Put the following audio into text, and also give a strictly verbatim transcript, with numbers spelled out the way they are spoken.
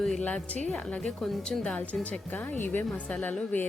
ఇలాచి, అలాగే కొంచెం దాల్చిన చెక్క, ఇవే మసాలాలు. వేరే.